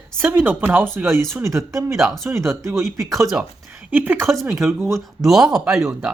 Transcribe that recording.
습이 높은 하우스가 이 순이 더 뜹니다. 순이 더 뜨고 잎이 커져. 잎이 커지면 결국은 노화가 빨리 온다.